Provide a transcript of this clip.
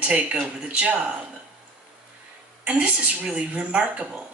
Take over the job. And this is really remarkable.